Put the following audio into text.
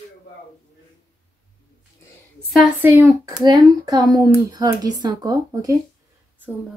Sa se yon krèm Kamomi Huggies ankò, ok. So,